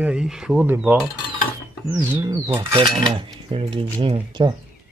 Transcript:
Aí, show de bola. Uhum, vou pegar na erguidinha aqui, ó.